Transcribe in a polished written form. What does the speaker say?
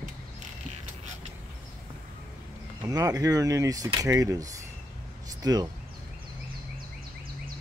I'm not hearing any cicadas still.